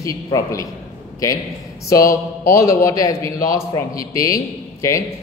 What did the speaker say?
Heat properly. Okay, so all the water has been lost from heating. Okay.